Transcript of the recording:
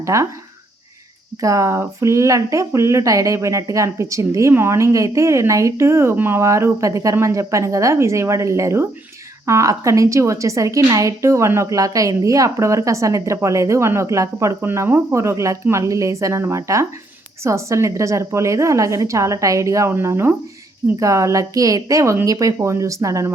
ఇంకా ఫుల్ అంటే full tired అయిపోయినట్టుగా అనిపించింది. మార్నింగ్ అయితే నైట్ మా వారు పెద్ద కర్మ అని చెప్పాను కదా, విజయవాడ వెళ్ళారు. అక్కడి నుంచి వచ్చేసరికి నైట్ 1 o'clock అయింది. అప్పటి వరకు అసలు నిద్రపోలేదు. 1 o'clock పడుకున్నాము. 4 o'clockకి మళ్ళీ లేసాను అనమాట. సో అస్సలు నిద్ర సరిపోలేదు. అలాగని చాలా టైర్డ్గా ఉన్నాను. ఇంకా లక్కీ అయితే వంగిపోయి ఫోన్ చూస్తున్నాడు అనమాట.